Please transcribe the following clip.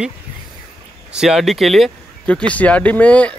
CRD के लिए, क्योंकि सीआरडी में